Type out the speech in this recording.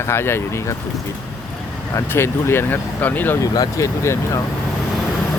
ขาใหญ่อยู่นี่ครับสุขุมวิท ร้านเชนทุเรียนครับ ตอนนี้เราอยู่ร้านเชนทุเรียนพี่น้อง